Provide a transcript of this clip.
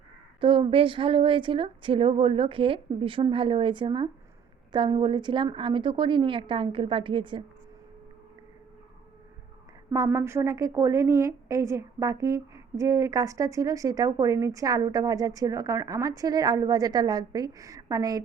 তো বেশ ভালো হয়েছিল, ছেলেও বলল খেয়ে ভীষণ ভালো হয়েছে মা। তো আমি বলেছিলাম আমি তো করিনি, একটা আঙ্কেল পাঠিয়েছে। মাম্মাম সোনাকে কোলে নিয়ে এই যে বাকি যে কাজটা ছিল সেটাও করে নিচ্ছি। আলুটা ভাজা ছিল, কারণ আমার ছেলের আলু ভাজাটা লাগবেই, মানে।